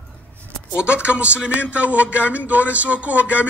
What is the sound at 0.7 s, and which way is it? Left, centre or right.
A man's voice, right.